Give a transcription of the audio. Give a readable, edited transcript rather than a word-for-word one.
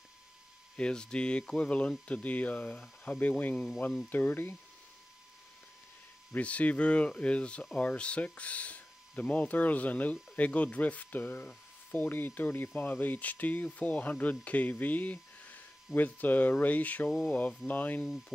Is the equivalent to the Hobbywing 130. Receiver is R6. The motor is an Egodrift 4035 HT 400 kV with a ratio of 9.